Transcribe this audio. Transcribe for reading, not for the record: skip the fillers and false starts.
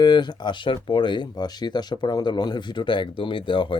আসার পরে বা শীত আসার পরে আমাদের লনের ভিডিওটা একদমই দেওয়া হয়।